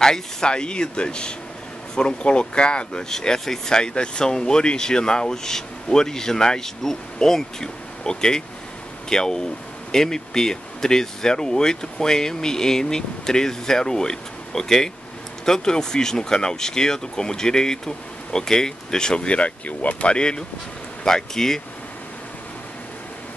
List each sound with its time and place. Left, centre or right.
0.0 s speech: centre
3.1 s speech: centre; by 20.2 s left
20.2 s speech: left